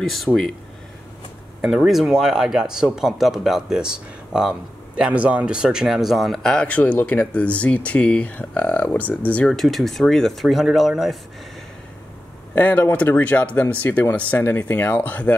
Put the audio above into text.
Sweet. And the reason why I got so pumped up about this, Amazon, just searching Amazon, actually looking at the ZT, what is it, the 0223, the $300 knife. And I wanted to reach out to them to see if they want to send anything out that